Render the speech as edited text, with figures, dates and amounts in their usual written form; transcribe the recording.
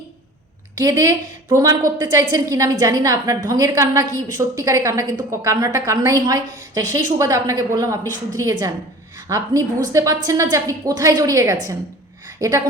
কেঁদে প্রমাণ করতে চাইছেন কিনা আমি জানি না, আপনার ঢঙের কান্না কি সত্যিকারের কান্না, কিন্তু কান্নাটা কান্নাই হয়। তাই সেই সুবাদে আপনাকে বললাম আপনি শুধরিয়ে যান। আপনি বুঝতে পারছেন না যে আপনি কোথায় জড়িয়ে গেছেন। এটা।